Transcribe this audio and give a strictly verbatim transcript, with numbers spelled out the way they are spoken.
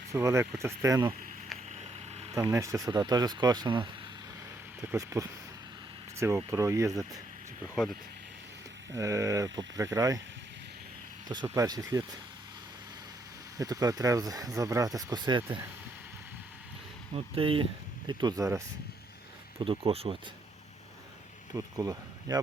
Цю велику частину, там нижче сюди теж скошено. Також по, цього проїздити чи проходити е, попри край. То що перший слід. І таке треба забрати, скосити. Ну ти, ти тут зараз подокошувати. Тут коло.